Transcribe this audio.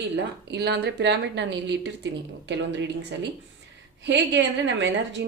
ಇಲ್ಲ, ಇಲ್ಲಾಂದರೆ ಪಿರಾಮಿಡ್ ನಾನು ಇಲ್ಲಿ ಇಟ್ಟಿರ್ತೀನಿ ಕೆಲವೊಂದು ರೀಡಿಂಗ್ಸಲ್ಲಿ. ಹೇಗೆ ಅಂದರೆ ನಮ್ಮ ಎನರ್ಜಿನ.